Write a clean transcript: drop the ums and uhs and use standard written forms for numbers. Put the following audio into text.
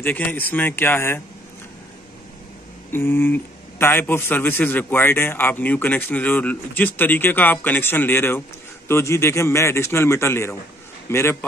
देखें इसमें क्या है, type of services required है। आप न्यू कनेक्शन ले रहे हो, जिस तरीके का आप कनेक्शन ले रहे हो। तो जी देखें मैं एडिशनल मीटर ले रहा हूँ, मेरे।